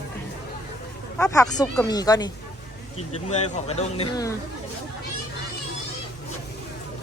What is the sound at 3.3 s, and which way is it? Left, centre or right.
Speech, centre.